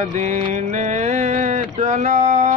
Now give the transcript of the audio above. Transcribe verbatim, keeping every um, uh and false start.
मदीने चला।